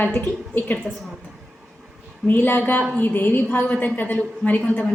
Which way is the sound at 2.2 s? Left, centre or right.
Left.